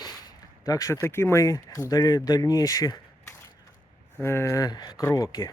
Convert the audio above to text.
Так що такі мої дальніші кроки.